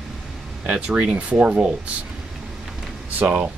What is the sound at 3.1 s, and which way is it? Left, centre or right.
Speech, right.